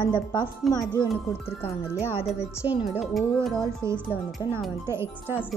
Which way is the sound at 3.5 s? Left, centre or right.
Centre.